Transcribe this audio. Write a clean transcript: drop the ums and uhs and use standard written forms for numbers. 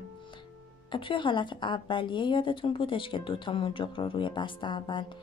توی حالت اولیه یادتون بودش که دوتا منجوق رو روی بست اول.